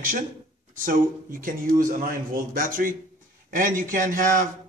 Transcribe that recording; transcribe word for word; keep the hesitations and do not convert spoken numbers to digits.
So you can use a nine volt battery, and you can have